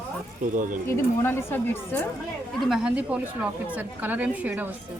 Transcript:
2000. ఇది Mona Lisa beads sir. ఇది mehndi polish locket sir. Colour ఏం షేడ్ అవ్వదు సార్.